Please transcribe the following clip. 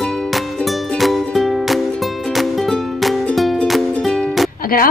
अगर